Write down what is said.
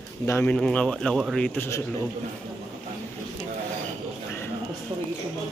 Ang dami ng lawa-lawa rito sa loob.